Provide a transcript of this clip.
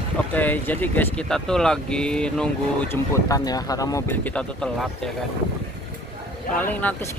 Oke, jadi guys, kita tuh lagi nunggu jemputan ya, karena mobil kita tuh telat ya kan. Paling nanti.